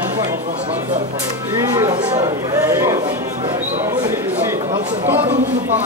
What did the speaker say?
Todo mundo fala.